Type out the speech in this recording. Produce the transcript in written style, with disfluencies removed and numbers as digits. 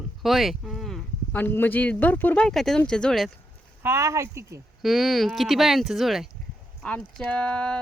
होय. आणि म्हणजे भरपूर बायका त्या तुमच्या जोळ्यात? हा, हाय ती की. किती बायांचं जोळ आहे? आमच्या.